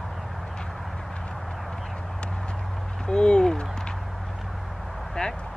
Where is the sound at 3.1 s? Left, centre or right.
Centre.